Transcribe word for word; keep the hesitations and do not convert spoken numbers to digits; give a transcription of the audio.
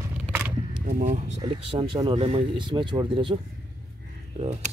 र म अलिक सानो सानोहरूलाई म यसमै छोडिदिनेछु। र।